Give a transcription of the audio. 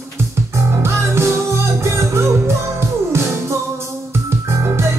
I'm a rock in the world, I'm on.